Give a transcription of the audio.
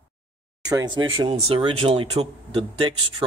Transmissions originally took the Dextron.